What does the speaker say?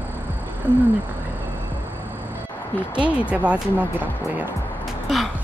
한눈에 보여요. 이게 이제 마지막이라고 해요.